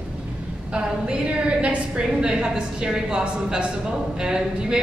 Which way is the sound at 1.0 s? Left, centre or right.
Right.